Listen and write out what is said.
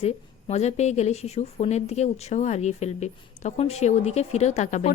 মজা পেয়ে গেলে শিশু ফোনের দিকে উৎসাহ হারিয়ে ফেলবে, তখন সে ওদিকে ফিরেও তাকাবে না।